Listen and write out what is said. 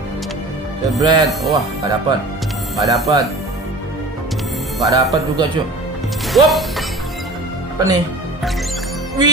Jebret. Wah, nggak dapat. Nggak dapat. Nggak dapat juga, cuy. Wop. Apa nih?